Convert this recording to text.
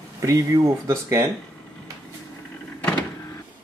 Preview of the scan.